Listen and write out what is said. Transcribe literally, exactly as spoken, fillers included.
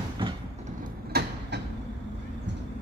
(no speech)